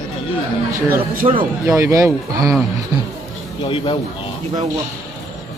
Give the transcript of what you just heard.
是，要150，要150啊，150。